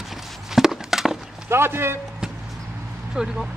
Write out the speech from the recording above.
State! Entschuldigung.